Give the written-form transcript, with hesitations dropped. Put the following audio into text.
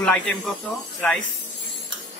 Item কত price?